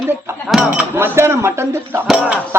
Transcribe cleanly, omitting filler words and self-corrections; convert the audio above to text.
తెస్తా, మధ్యాహ్నం మటన్ తెస్తా.